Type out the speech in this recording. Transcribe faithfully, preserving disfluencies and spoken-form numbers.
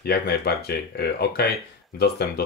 Jak najbardziej ok. Dostęp do